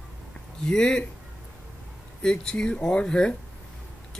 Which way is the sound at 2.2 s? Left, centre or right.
Centre.